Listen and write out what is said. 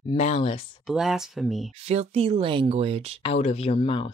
malice, blasphemy, filthy language out of your mouth.